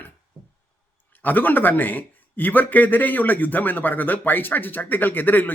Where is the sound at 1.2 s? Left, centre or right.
Left.